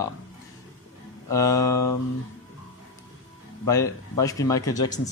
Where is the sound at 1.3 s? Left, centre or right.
Centre.